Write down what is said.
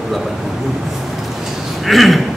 80.